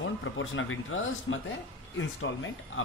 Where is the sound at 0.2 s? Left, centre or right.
Left.